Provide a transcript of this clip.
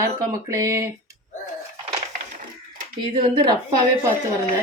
இருக்கா மக்களே? இது வந்து ரஃப்பாகவே பார்த்து வரேங்க.